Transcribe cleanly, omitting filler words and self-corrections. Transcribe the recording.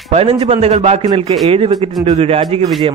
15 പന്തുകൾ ബാക്കി നിൽക്കെ 7 വിക്കറ്റിന്റെ ഒരു രാജകീയ വിജയം.